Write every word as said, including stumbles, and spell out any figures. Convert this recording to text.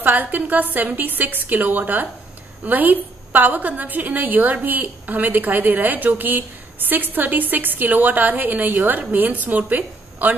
Falcon का छिहत्तर kilowatt hour. वहीं power consumption in a year भी हमें दिखाई दे रहा है जो कि छह सौ छत्तीस किलोवाट आवर है in a year mains mode पे और।